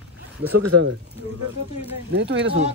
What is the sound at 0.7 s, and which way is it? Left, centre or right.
Speech, right.